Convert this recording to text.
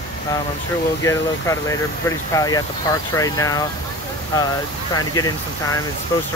I'm sure we'll get a little crowded later. Everybody's probably at the parks right now, trying to get in some time. It's supposed to